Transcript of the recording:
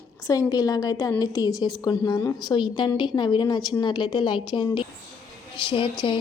So ఇంకా ఇలాగైతే అన్నీ తీసేసుకుంటున్నాను. సో ఇదండి నా వీడియో నచ్చినట్లయితే లైక్ చేయండి, షేర్ చేయండి.